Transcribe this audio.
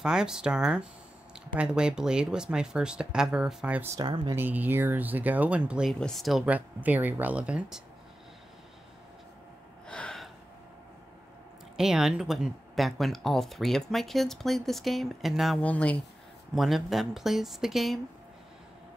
5-star. By the way, Blade was my first ever 5-star many years ago when Blade was still very relevant. And back when all three of my kids played this game, and now only one of them plays the game.